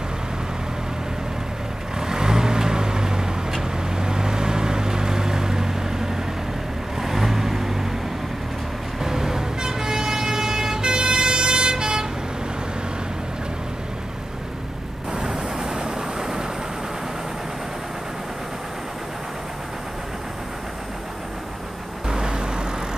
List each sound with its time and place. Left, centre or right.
2.0 s vehicle: right
9.0 s vehicle: centre
15.5 s vehicle: right
22.0 s vehicle: right